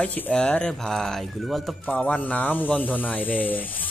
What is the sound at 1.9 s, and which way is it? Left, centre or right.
Speech, left.